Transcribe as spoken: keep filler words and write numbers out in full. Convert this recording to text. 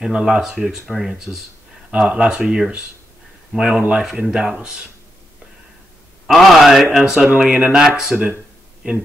In the last few experiences, uh, last few years, my own life in Dallas. I am suddenly in an accident in.